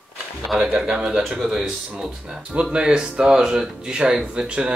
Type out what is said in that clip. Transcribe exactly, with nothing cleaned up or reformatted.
No ale Gargamel, dlaczego to jest smutne? Smutne jest to, że dzisiaj wyczynem